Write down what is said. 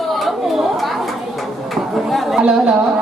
ฮัลโหล ฮัลโหล